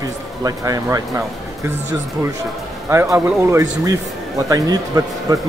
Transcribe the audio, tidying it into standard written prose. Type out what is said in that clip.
Like I am right now, because it's just bullshit. I will always whiff what I need, but